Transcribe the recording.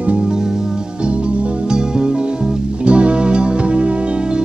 (no speech)